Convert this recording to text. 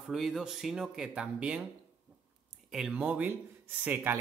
Fluido, sino que también el móvil se